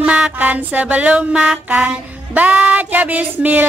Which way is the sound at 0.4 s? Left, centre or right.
Right.